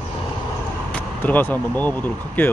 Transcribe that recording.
들어가서 한번 먹어보도록 할게요.